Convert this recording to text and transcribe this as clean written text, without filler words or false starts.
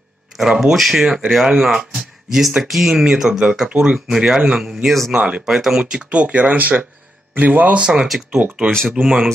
Рабочие, реально есть такие методы, о которых мы реально, ну, не знали. Поэтому TikTok, я раньше плевался на TikTok, то есть я думаю, ну.